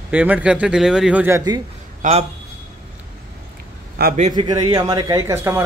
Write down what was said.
Payment करते delivery हो जाती। आप बेफिक्र रहिए। हमारे कई कस्टमर।